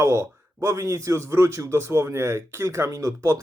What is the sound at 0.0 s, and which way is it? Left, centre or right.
Speech, right.